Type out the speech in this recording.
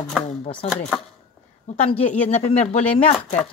Бомба, смотри. Ну там, где, например, более мягкая,